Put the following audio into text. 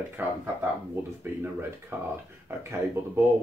Card. In fact, that would have been a red card. Okay, but the ball